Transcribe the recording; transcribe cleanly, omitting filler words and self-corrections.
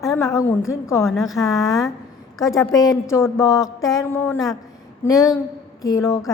น้ำหนักองุ่นขึ้นก่อนนะคะ ก็จะเป็นโจทย์บอกแตงโมหนัก 1 กิโลกรัม